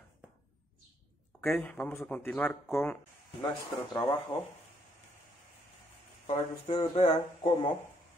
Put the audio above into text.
Ok, vamos a continuar con nuestro trabajo para que ustedes vean cómo.